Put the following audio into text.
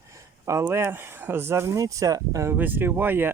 Але зарниця визріває.